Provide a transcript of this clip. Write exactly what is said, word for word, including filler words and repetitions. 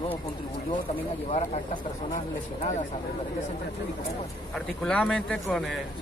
Contribuyó también a llevar a estas personas lesionadas a los diferentes centros clínicos. Articuladamente con el